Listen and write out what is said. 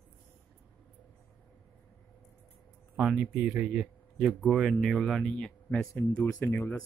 पानी पी रही है। ये गो है, न्योला नहीं है। मैं इसे दूर से न्योला।